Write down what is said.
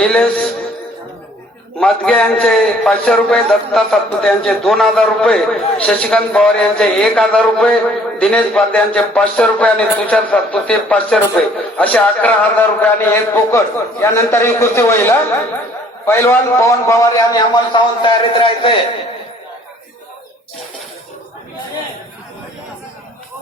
निलेश मदगे यांचे 500 रुपये, दत्ता सातपुते यांचे 2000 रुपये, शशिकांत पवार यांचे 1000 रुपये, दिनेश पारदे यांचे 500 रुपये आणि तुषार सातपुते 500 रुपये, असे 11,000 रुपये आणि एक बोकड. यानंतर ही कुस्ती होईल हा. पैलवान पवन पवार आणि अमोल सावंत तयारीत राहायचंय.